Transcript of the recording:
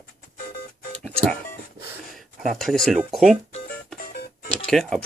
자, 하나 타겟을 놓고 이렇게.